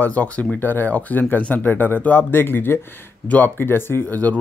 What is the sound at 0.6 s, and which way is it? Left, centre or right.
Speech, left.